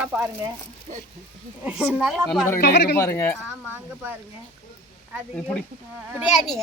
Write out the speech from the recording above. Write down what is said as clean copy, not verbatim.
பாருங்க, நல்லா நண்பர்களே, இங்க பாருங்க. ஆமா, அங்க பாருங்க. அது.